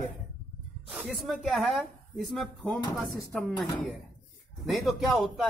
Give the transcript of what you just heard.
है। इसमें क्या है, इसमें फोम का सिस्टम नहीं है। नहीं तो क्या होता।